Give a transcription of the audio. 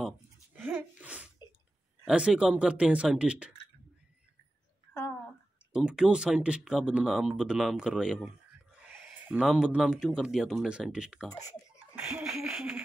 ऐसे काम करते हैं साइंटिस्ट। हाँ। तुम क्यों साइंटिस्ट का बदनाम कर रहे हो? नाम बदनाम क्यों कर दिया तुमने साइंटिस्ट का?